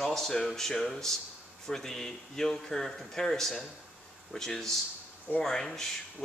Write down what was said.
Also shows for the yield curve comparison, which is orange.